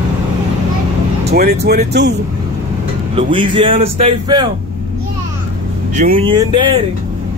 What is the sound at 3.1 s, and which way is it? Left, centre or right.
A man's voice, centre.